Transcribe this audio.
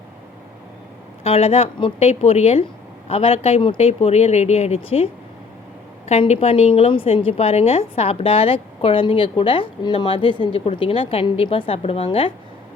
அவ்வளோதான், முட்டை பொரியல், அவரைக்காய் முட்டை பொரியல் ரெடி ஆகிடுச்சு. கண்டிப்பாக நீங்களும் செஞ்சு பாருங்கள். சாப்பிடாத குழந்தைங்க கூட இந்த மாதிரி செஞ்சு கொடுத்தீங்கன்னா கண்டிப்பாக சாப்பிடுவாங்க.